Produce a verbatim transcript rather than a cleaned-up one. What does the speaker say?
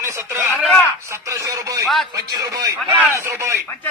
सतरा, सतराशे रुपये, पंचवीस रुपये, पन्नास रुपये.